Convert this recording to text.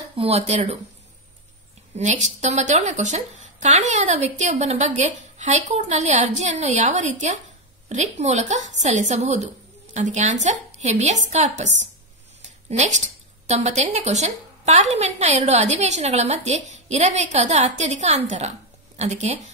32. Next 97ನೇ question, ಕಾಣೆಯಾದ ವ್ಯಕ್ತಿಯೊಬ್ಬನ ಬಗ್ಗೆ ಹೈಕೋರ್ಟ್ನಲ್ಲಿ ಅರ್ಜಿಯನ್ನು ಯಾವ ರೀತಿಯ ರಿಟ್ ಮೂಲಕ ಸಲ್ಲಿಸಬಹುದು? ಅದಕ್ಕೆ answer habeas corpus. Next 98ನೇ question, ಪಾರ್ಲಿಮೆಂಟ್ನ ಎರಡು ಅಧಿವೇಶನಗಳ ಮಧ್ಯೆ ಇರಬೇಕಾದ ಅತ್ಯಧಿಕ ಅಂತರ? ಅದಕ್ಕೆ